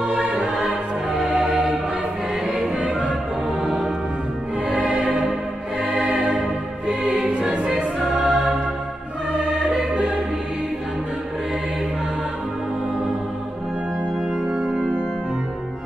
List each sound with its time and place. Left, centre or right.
0.7 s music: centre
3.6 s music: centre
6.9 s music: right
7.6 s choir: centre
9.4 s music: centre
14.5 s music: right